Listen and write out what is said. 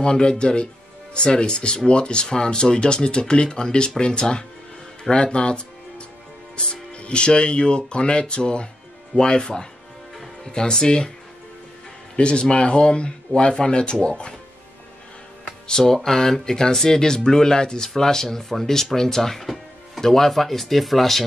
500 series is what is found. So you just need to click on this printer. Right now it's showing you connect to Wi-Fi. You can see this is my home Wi-Fi network. So, and you can see this blue light is flashing from this printer. The Wi-Fi is still flashing.